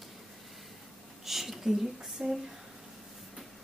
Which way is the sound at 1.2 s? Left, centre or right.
Centre.